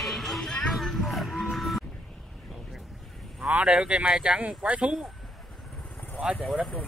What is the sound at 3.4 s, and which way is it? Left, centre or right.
Speech, right.